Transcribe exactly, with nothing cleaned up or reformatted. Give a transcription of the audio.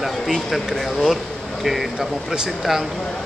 El artista, el creador que estamos presentando.